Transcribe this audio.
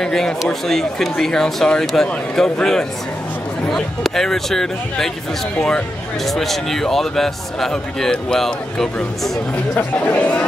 Unfortunately, you couldn't be here. I'm sorry, but go Bruins. Hey Richard, thank you for the support. Just wishing you all the best, and I hope you get well. Go Bruins.